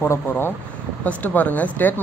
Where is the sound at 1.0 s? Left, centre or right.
Left.